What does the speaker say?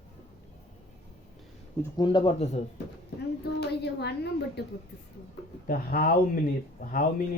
কোনটা পড়তেছস? আমি তো ওই যে 1 নম্বরটা পড়তেছি। তা how many.